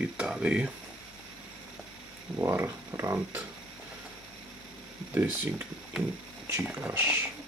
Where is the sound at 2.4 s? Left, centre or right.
Right.